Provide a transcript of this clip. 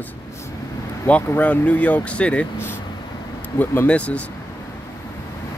Walk around New York City with my missus.